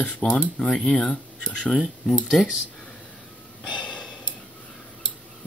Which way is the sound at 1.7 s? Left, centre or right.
Centre.